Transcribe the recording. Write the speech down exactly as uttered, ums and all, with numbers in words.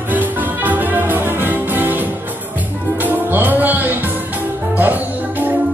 All right.